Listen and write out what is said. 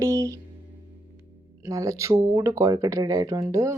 നല്ല ചൂട് കൊഴുക്കട്ട റെഡി ആയിട്ടുണ്ട്.